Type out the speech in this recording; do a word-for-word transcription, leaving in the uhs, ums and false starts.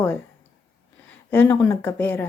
Lalo na kung nagkapera.